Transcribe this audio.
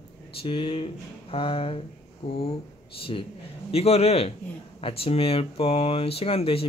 7, 8, 9, 10. 이거를 예. 아침에 10번, 시간 되시면.